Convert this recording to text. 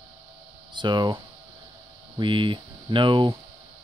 So we know.